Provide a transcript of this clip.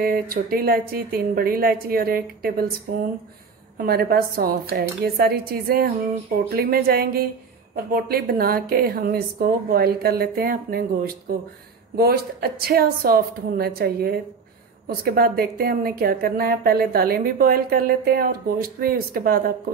छोटी इलायची, 3 बड़ी इलायची और 1 टेबलस्पून हमारे पास सौंफ है। ये सारी चीज़ें हम पोटली में जाएंगी और पोटली बना के हम इसको बॉईल कर लेते हैं अपने गोश्त को। गोश्त अच्छा सॉफ्ट होना चाहिए। उसके बाद देखते हैं हमने क्या करना है। पहले दालें भी बॉईल कर लेते हैं और गोश्त भी, उसके बाद आपको।